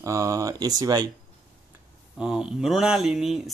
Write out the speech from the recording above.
એ સિવાય મૃણાલિની.